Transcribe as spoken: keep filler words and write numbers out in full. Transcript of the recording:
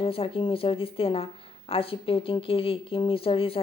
सारखी मिसळ दिसते ना, अशी प्लेटिंग केली की मिसळ दिसायला.